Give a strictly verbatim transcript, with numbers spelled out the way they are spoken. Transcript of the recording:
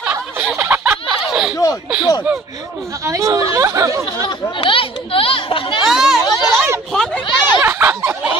George, George. เอาให้ชัวร์เลยเออ เออเอาไปเลยพร้อมให้ได้